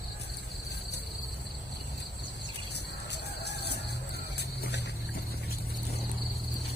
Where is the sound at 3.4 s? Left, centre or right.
Left.